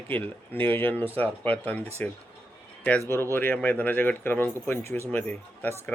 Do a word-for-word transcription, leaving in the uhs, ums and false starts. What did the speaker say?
देखील नियोजनानुसार पळताना दिसेल. त्याचबरोबर या मैदानाच्या गट क्रमांक पंचवीसमध्ये तास.